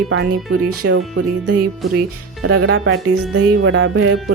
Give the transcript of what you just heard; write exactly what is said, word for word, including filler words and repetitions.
Panipuri, sev puri, dahi puri, ragda patties, dahi vada, bhelpuri.